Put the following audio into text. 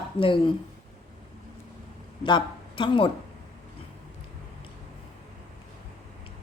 1ดับทั้งหมด